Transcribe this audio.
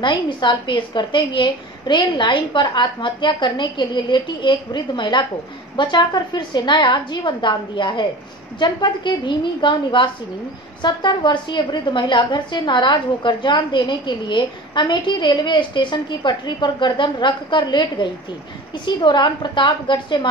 नई मिसाल पेश करते हुए रेल लाइन पर आत्महत्या करने के लिए लेटी एक वृद्ध महिला को बचाकर फिर से नया जीवन दान दिया है। जनपद के भीमी गांव निवासिनी 70 वर्षीय वृद्ध महिला घर से नाराज होकर जान देने के लिए अमेठी रेलवे स्टेशन की पटरी पर गर्दन रखकर लेट गई थी। इसी दौरान प्रतापगढ़ से।